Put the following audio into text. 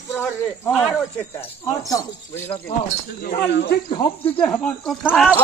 ପ୍ରହରରେ। ହଁ। ଆର୍ ଅଛେ ତାର। ଆଚ୍ଛା। ବୁଝିଲ କି? ହଁ। ଇଠି ଝପ୍ ଟିକେ ହେବାର କଥା।